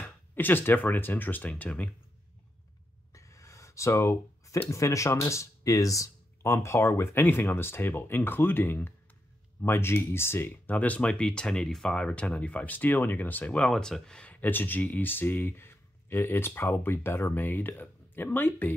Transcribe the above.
It's just different. It's interesting to me. So fit and finish on this is on par with anything on this table, including my GEC. Now this might be 1085 or 1095 steel, and you're going to say, well, it's a GEC. It's probably better made. It might be.